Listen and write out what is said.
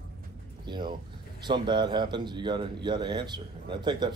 You know, something bad happens, you gotta answer. And I think that's